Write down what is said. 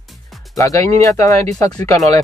Laga ini nyatanya disaksikan oleh